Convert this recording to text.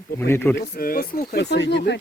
Вони тут Послухайте. Посиділи.